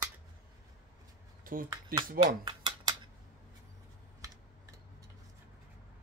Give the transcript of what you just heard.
To this one.